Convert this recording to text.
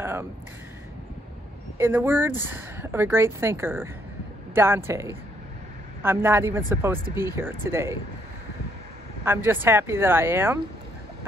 In the words of a great thinker, Dante, I'm not even supposed to be here today. I'm just happy that I am.